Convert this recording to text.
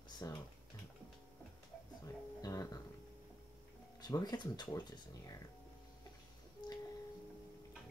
So, it's like, so we get some torches in here.